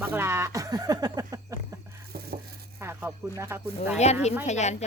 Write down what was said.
บักลา ค่ะขอบคุณนะคะ คุณ โอ้ สาย ย่าทินขยัน